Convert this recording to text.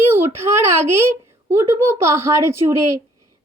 ওঠার আগে উঠব পাহাড় চূড়ে।